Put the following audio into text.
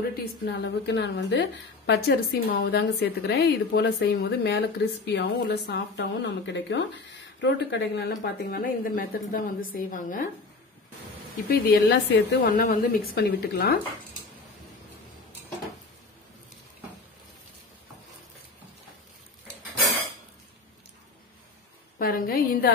1 teaspoon அளவுக்கு நான் வந்து பச்சரிசி மாவு தாங்க சேர்த்துக்கிறேன். இது போல செய்யும் போது மேலே கிறிஸ்பியாகவும் உள்ள சாஃப்டாகவும் நமக்கு கிடைக்கும். ரோட்டு கடைகளெல்லாம் பார்த்தீங்கன்னா இந்த மெத்தட் தான் வந்து செய்வாங்க. இப்போ இது எல்லாம் சேர்த்து ஒன்றா வந்து மிக்ஸ் பண்ணி விட்டுக்கலாம். பாருங்க, இந்த